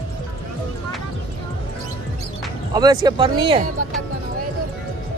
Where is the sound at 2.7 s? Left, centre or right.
Centre.